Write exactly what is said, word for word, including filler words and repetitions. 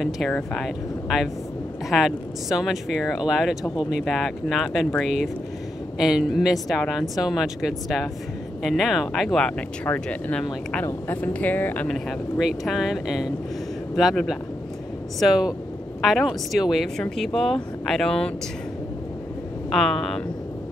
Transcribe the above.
Been terrified. I've had so much fear, allowed it to hold me back, not been brave, and missed out on so much good stuff. And now I go out and I charge it, and I'm like, I don't effing care. I'm gonna have a great time and blah, blah, blah. So I don't steal waves from people. I don't, um,